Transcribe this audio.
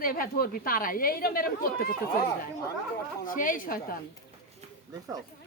এভাবে ধরবি তারা এইরকম এরম করতে করতে চলে যায়, সেই শয়তান। দেখছো?